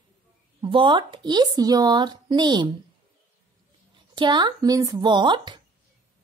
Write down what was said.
What is your name? Kya means what.